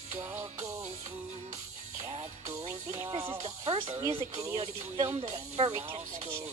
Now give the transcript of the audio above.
I think this is the first music video to be filmed at a furry convention.